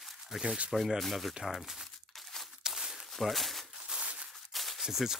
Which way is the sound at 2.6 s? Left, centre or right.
Right.